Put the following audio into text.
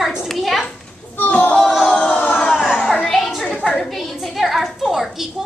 Parts do we have? 4. Partner A, turn to partner B and say there are 4 equal